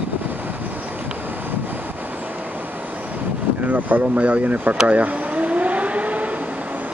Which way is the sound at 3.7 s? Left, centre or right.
Right.